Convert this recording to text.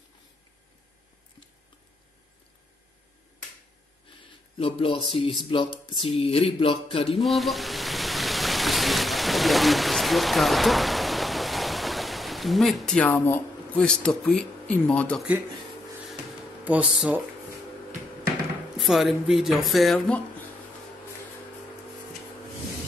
L'oblò si riblocca di nuovo, ovviamente sbloccato. Mettiamo questo qui in modo che posso fare un video fermo.